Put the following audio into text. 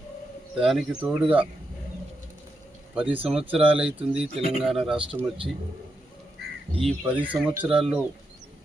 దానికి తోడుగా 10 సంవత్సరాలైతుంది తెలంగాణ రాష్ట్రం వచ్చి. ఈ 10 సంవత్సరాల్లో